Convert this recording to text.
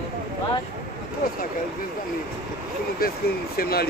Ăsta care vezi, Doamne, tu nu vezi când semnalizează.